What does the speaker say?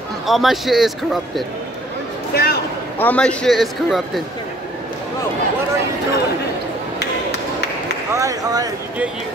All my shit is corrupted. Down. All my shit is corrupted. Bro, what are you doing? All right, you get you.